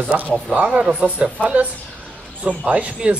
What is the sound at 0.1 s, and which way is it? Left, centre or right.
Speech, right.